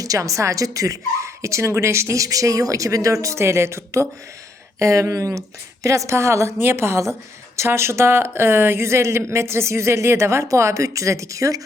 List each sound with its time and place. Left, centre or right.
0.0 s a woman's voice: right